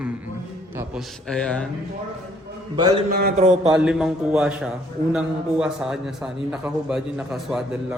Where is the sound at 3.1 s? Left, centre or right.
Right.